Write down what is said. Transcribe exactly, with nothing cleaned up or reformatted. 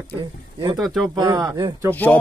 Otra chopa. Chopón.